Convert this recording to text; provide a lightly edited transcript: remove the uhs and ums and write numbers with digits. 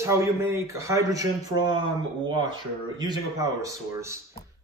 How you make hydrogen from water using a power source.